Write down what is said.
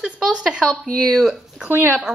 It's supposed to help you clean up